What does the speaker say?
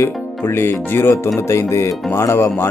0.095 மாணவ.